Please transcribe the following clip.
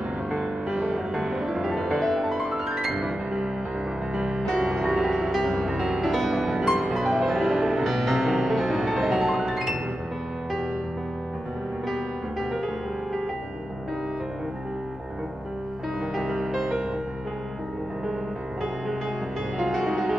(no speech)